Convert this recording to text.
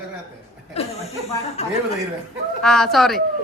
ಹಾ, ಸಾರಿ.